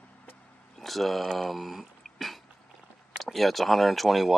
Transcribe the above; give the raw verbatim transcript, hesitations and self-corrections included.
It's um, yeah, it's a hundred twenty watts.